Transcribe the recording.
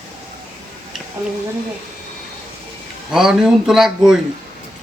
আলু ভাজা নিবে? হ্যাঁ, নিউন তো লাগবেই।